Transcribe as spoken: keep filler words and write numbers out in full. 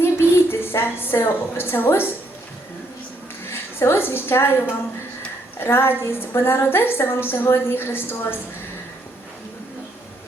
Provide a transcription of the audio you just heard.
Не бійтеся, се, це ось, це ось віщаю вам радість, бо народився вам сьогодні Христос.